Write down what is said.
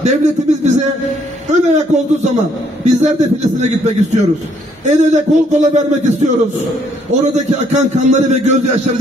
Devletimiz bize ön ayak olduğu zaman bizler de Filistin'e gitmek istiyoruz. El ele kol kola vermek istiyoruz. Oradaki akan kanları ve gözyaşları.